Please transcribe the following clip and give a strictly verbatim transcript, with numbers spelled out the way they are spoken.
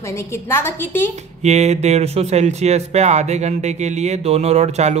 मैंने कितना रखी थी? ये डेढ़ सौ सेल्सियस पे आधे घंटे के लिए दोनों रॉड चालू।